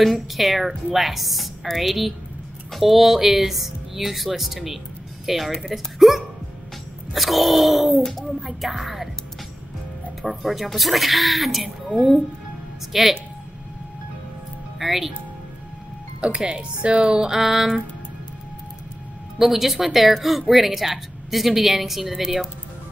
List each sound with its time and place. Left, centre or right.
0.0 s speech: centre
8.0 s speech: centre
8.4 s speech: centre
10.4 s speech: centre
12.9 s music: centre
14.8 s music: centre
16.8 s speech: right
17.3 s music: centre
19.3 s speech: centre